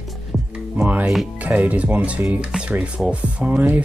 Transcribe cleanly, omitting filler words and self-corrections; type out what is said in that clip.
My code is 12345.